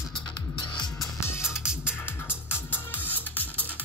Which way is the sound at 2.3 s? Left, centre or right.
Left.